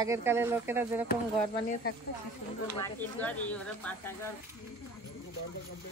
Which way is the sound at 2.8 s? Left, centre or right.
Centre.